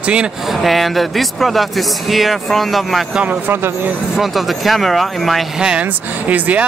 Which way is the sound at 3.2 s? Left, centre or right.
Right.